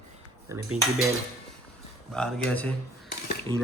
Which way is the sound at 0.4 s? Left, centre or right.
Centre.